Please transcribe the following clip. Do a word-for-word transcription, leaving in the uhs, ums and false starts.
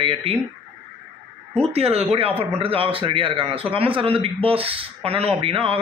Team நூற்றி அறுபது கோடி ஆஃபர் பண்ணுறது ஆகஸ்ட் ரெடியாக இருக்காங்க. ஸோ கமல் சார் வந்து பிக் பாஸ் பண்ணணும் அப்படின்னா.